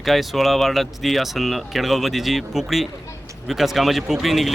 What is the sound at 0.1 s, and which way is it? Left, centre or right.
Speech, centre.